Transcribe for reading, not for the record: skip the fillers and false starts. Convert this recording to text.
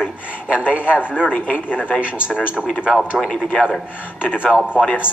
And they have literally 8 innovation centers that we developed jointly together to develop what-if.